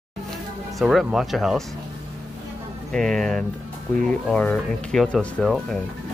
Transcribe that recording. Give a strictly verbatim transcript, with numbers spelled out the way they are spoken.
So we're at Matcha House, and we are in Kyoto still, and